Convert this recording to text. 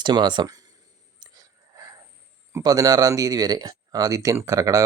മാസം 16-ാം തീയതി വരെ ആദിത്യൻ കർക്കടക.